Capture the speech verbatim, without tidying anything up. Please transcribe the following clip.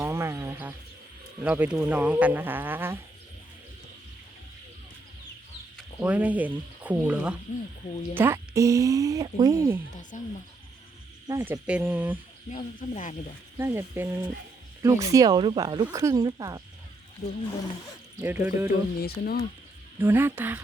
องมานะคะ เราไปดูน้องกันนะคะ โอ้ยไม่เห็นขู่เหรอ นี่ครูเยอะ จ๊ะเอ๋อุ้ย ตาสร้างมา น่าจะเป็น ไม่เอาธรรมดานี่บ่ น่าจะเป็นลูกเสี่ยวหรือเปล่า ลูกครึ่งหรือเปล่า ดูข้างบน เดี๋ยวดูดูดู หนีซะเนาะ ดูหน้าตา